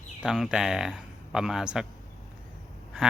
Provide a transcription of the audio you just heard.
ตั้งแต่ประมาณสัก